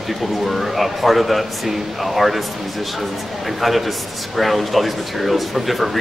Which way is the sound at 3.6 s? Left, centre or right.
Centre.